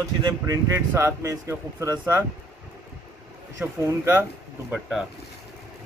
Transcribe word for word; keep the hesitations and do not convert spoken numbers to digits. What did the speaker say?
चीज़ें प्रिंटेड, साथ में इसके खूबसूरत सा शिफॉन का दुपट्टा।